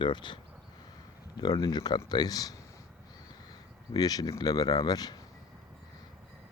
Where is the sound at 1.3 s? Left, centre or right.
Left.